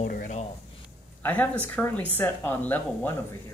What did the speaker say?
Motor at all. I have this currently set on level 1 over here.